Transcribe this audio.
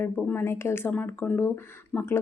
ಮನೆ ಕೆಲಸ ಮಾಡಿಕೊಂಡು ಮಕ್ಳು.